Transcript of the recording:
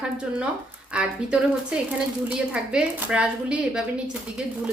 জন্য। আর ভিতরে হচ্ছে এখানে ঝুলিয়ে থাকবে ব্রাশগুলি, এভাবে নিচের দিকে ঝুলে।